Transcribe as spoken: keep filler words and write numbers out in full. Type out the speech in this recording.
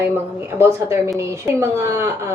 Mga about sa termination, mga.